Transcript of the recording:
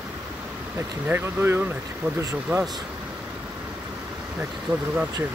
Neki negoduju, neki podižu glas, neki to drugačije.